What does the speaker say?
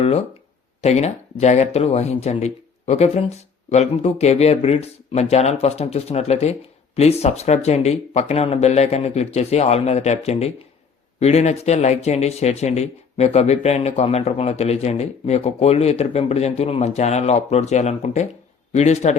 తగిన జాగ్రత్తలు వహించండి. Okay friends, welcome to KVR Breeds. మన channel first time చూస్తున్నట్లయితే ప్లీజ్ సబ్స్క్రైబ్ చేయండి. పక్కనే ఉన్న బెల్ ఐకాన్ని క్లిక్ చేసి ఆల్ మీద ట్యాప్ చేయండి. వీడియో నచ్చితే లైక్ చేయండి, షేర్ చేయండి. మీ యొక్క అభిప్రాయాన్ని కామెంట్ రూపంలో తెలియజేయండి. మీ యొక్క కోళ్ళు, ఇతర పెంపుడు జంతువులు మన ఛానల్లో అప్లోడ్ చేయాలనుకుంటే వీడియో స్టార్టింగ్.